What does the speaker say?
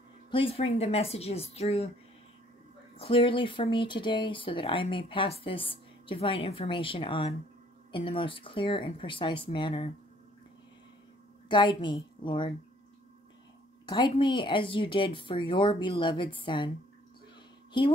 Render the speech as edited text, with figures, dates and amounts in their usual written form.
Please bring the messages through clearly for me today so that I may pass this divine information on in the most clear and precise manner. Guide me, Lord. Guide me as you did for your beloved Son. He